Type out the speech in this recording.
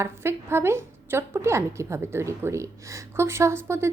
পারফেক্টভাবে চটপটি আমি কিভাবে তৈরি করি খুব সহজ পদ্ধতি।